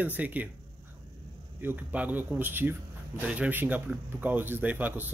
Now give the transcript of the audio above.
Não sei o que. Eu que pago meu combustível. Muita gente vai me xingar por causa disso daí, falar que eu sou.